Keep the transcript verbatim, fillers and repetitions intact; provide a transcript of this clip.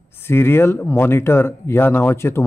Serial monitor या नावाचे तुम्हाला.